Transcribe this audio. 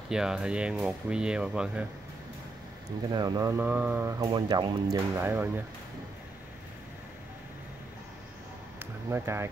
Giờ thời gian một video các bạn ha. Những cái nào nó không quan trọng mình dừng lại các bạn nha. Nó cài.